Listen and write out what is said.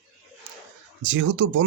যেহেতু।